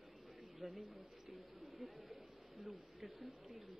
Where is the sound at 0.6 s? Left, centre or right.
Centre.